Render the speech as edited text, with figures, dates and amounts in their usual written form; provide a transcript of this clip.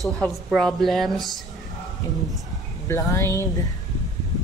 Have problems in blind.